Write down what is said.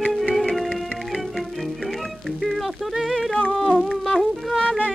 Los toreros más un.